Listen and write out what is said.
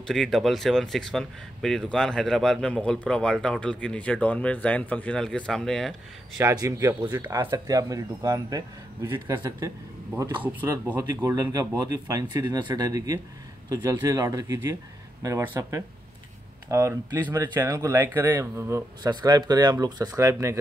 237761। मेरी दुकान हैदराबाद में मुगलपुरा वाल्टा होटल के नीचे डाउन में जैन फंक्शनल के सामने है, शाह जिम के अपोजिट। आ सकते हैं आप मेरी दुकान पे विजिट कर सकते हैं। बहुत ही खूबसूरत, बहुत ही गोल्डन का, बहुत ही fancy dinner set है देखिए। तो जल्द से जल्द ऑर्डर कीजिए मेरे व्हाट्सएप पे। और प्लीज़ मेरे चैनल को लाइक करें, सब्सक्राइब करें। आप लोग सब्सक्राइब नहीं।